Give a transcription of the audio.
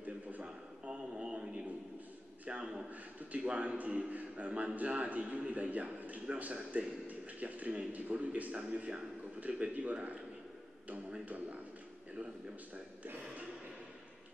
Tempo fa, homo homini lupus, siamo tutti quanti mangiati gli uni dagli altri, dobbiamo stare attenti perché altrimenti colui che sta al mio fianco potrebbe divorarmi da un momento all'altro e allora dobbiamo stare attenti.